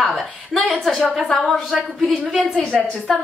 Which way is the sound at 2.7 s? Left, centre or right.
Centre.